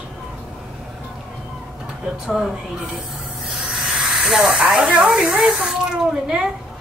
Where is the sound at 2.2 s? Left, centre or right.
Centre.